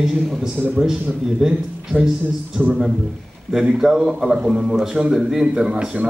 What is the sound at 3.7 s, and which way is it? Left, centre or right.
A man's voice, centre.